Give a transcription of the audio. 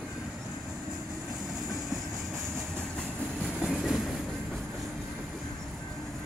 (no speech)